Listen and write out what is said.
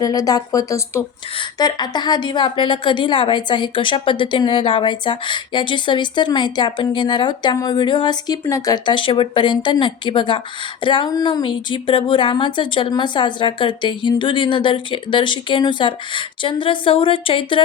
आपल्याला दाखवत असतो. तर आता हा दिवा आपल्याला कधी लावायचा आहे, कशा पद्धतीने लावायचा याची सविस्तर माहिती आपण घेणार आहोत. त्यामुळे व्हिडिओ हा स्किप न करता शेवटपर्यंत नक्की बघा. रामनवमी जी प्रभू रामाचा जन्म साजरा करते. हिंदू दिनदर्शिकेनुसार चंद्र सौर चैत्र.